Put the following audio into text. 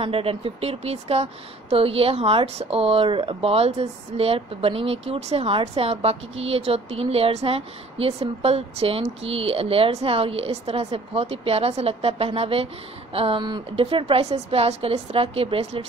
150 rupees का। तो ये हार्ट्स और बॉल्स इस लेयर पे बनी हुई क्यूट से हार्ट्स हैं और बाकी की ये जो तीन लेयर्स हैं ये सिंपल चेन की लेयर्स हैं और ये इस तरह से बहुत ही प्यारा सा लगता है पहना हुए। डिफरेंट प्राइसेस पे आजकल इस तरह के ब्रेसलेट्स।